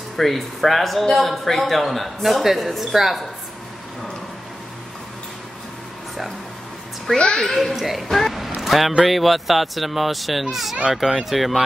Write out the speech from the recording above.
Free frazzles and free donuts. No fizzes, frazzles. So, it's free everything day. Ambry, what thoughts and emotions are going through your mind?